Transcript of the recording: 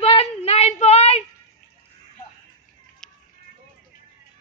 9 point.